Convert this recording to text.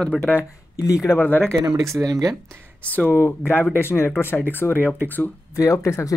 ಅದು ಬಿಟ್ಟರೆ ಇಲ್ಲಿ ಈ ಕಡೆ ಬರ್ತಾರೆ ಕೈನಮೆಟಿಕ್ಸ್ ಇದೆ ನಿಮಗೆ. So gravitation, electrostatics, ray optics. Ray optics actually.